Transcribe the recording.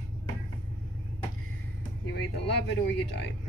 You either love it or you don't.